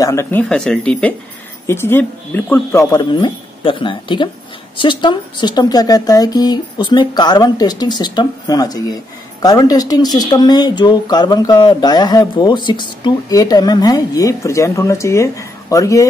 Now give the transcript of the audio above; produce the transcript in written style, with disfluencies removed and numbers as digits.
ध्यान रखनी है फैसिलिटी पे, ये चीजें बिल्कुल प्रॉपर में रखना है, ठीक है। सिस्टम क्या कहता है कि उसमें carbon testing system होना चाहिए। Carbon testing system में जो कार्बन का डाया है वो 6 to 8 mm है, ये प्रेजेंट होना चाहिए और ये।